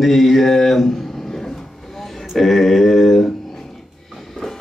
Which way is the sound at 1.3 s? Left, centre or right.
Centre.